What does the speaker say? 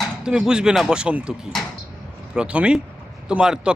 তুমি বুঝবে না বসন্ত কি। প্রথমেই তোমার।